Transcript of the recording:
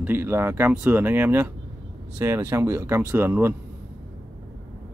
Thị là cam sườn anh em nhé. Xe là trang bị ở cam sườn luôn.